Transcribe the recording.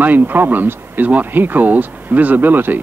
Main problems is what he calls visibility.